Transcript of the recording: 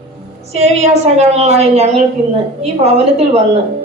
സേവികാ സംഘാംഗങ്ങളായ ഞങ്ങൾക്കിന്ന് ഈ ഭവനത്തിൽ വന്ന്.